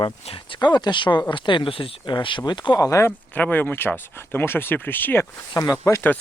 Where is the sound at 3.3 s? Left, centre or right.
Left.